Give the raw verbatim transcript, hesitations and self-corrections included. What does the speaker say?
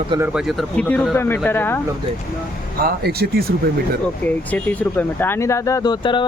Colour पाहिजे तर पूर्ण colour किती रुपये मीटर आहे हा? उपलब्ध आहे. हा एकशे तीस रुपये मीटर. ओके, एकशे तीस रुपये मीटर. आणि दादा, धोतर?